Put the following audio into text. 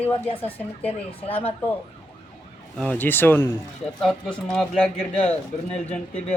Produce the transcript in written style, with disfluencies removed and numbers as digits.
Liwat diya sa cemetery. Salamat po. Oh, Jason. Shout out ko sa mga vlogger da, Bernel John TV.